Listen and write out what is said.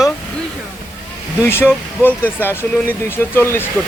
200 বলতেছে, আসলে উনি 240 করছে।